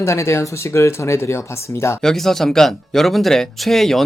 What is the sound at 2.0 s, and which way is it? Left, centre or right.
Speech, centre.